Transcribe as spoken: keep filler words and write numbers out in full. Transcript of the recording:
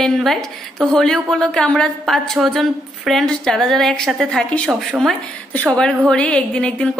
Invite. তো হোলি উপলক্ষে আমরা পাঁচ ছজন ফ্রেন্ড যারা যারা একসাথে থাকি সব সময়, তো সবার ঘরেই একদিন একদিন।